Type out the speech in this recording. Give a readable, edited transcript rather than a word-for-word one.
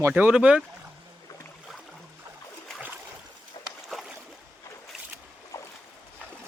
मोठ्यावर बघ.